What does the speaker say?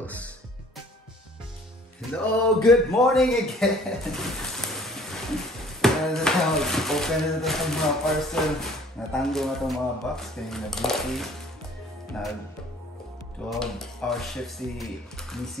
Hello, good morning again. Open na ito sa mga parcel. Natanggo na itong mga box kanina busy. Nag 12-hour shift si Missy.